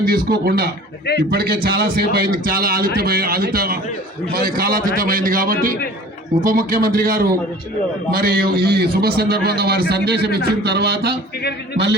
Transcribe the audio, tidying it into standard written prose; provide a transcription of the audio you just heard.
తీసుకోకుండా ఇప్పటికే చాలా సేపు అయింది, చాలా మరి కాలాతీతమైంది కాబట్టి ఉప ముఖ్యమంత్రి గారు మరి ఈ శుభ సందర్భంగా వారి సందేశం ఇచ్చిన తర్వాత మళ్ళీ.